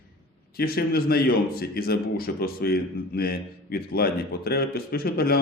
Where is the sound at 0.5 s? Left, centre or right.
Left.